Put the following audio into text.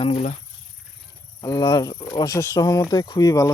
ধানগুলা আল্লাহর অশেষ রহমতে খুবই ভালো।